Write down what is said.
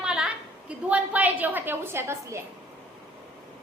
मला की दोन पाहिजे होत्या उश्यात असल्या.